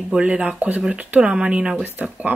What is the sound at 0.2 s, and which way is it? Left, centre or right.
Speech, right.